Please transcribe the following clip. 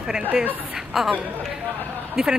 Diferentes